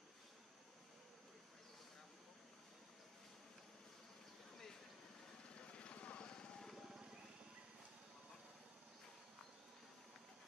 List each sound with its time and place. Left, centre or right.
5.6 s vehicle: left